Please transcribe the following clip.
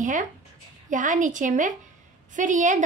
है यहाँ नीचे में। फिर ये।